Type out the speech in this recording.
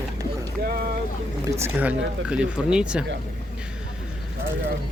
Біцькі гарні каліфорнійці.